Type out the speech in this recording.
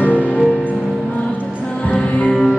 Time after time.